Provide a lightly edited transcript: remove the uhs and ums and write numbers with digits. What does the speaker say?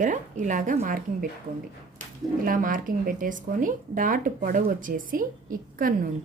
ఇలాగా మార్కింగ్ పెట్టుకోండి. ఇలా మార్కింగ్ పెట్టేసుకొని డాట్ పొడవు వచ్చేసి ఇక్కడ నుంచి.